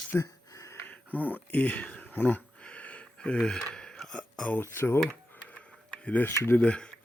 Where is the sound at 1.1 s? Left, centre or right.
Left.